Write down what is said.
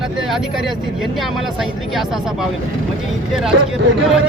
अधिकारी असतील, यांनी आम्हाला सांगितले की असा असा भाव आहे. म्हणजे इथले राजकीय.